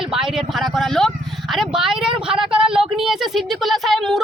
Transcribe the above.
বাইরের ভাড়া করা লোক, আরে বাইরের ভাড়া করা লোক নিয়ে এসে সিদ্দিকুল্লাহ সাহেব।